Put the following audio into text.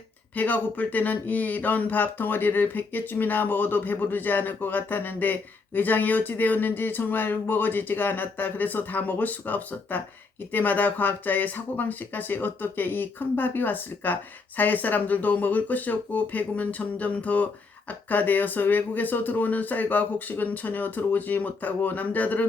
배가 고플 때는 이런 밥 덩어리를 100개쯤이나 먹어도 배부르지 않을 것 같았는데 위장이 어찌 되었는지 정말 먹어지지가 않았다. 그래서 다 먹을 수가 없었다. 이때마다 과학자의 사고방식까지 어떻게 이 큰 밥이 왔을까? 사회 사람들도 먹을 것이 없고 배고픔은 점점 더 악화되어서 외국에서 들어오는 쌀과 곡식은 전혀 들어오지 못하고 남자들은